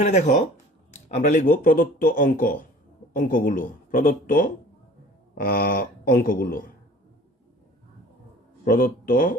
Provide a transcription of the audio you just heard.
এখানে দেখো আমরা লিখব প্রদত্ত অঙ্কগুলো, প্রদত্ত অঙ্কগুলো, প্রদত্ত।